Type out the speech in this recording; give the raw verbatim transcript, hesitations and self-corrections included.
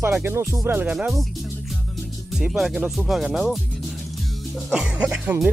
Para que no sufra el ganado. Sí, para que no sufra el ganado.